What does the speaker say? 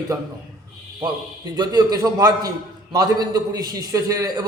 চৈতন্য। যদিও কেশব ভারতী মাধবেন্দ্র পুরীর শিষ্য ছিলেন।